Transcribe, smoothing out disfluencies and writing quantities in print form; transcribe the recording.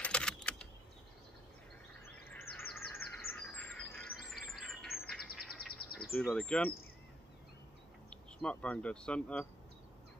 We'll do that again. Smack bang dead centre.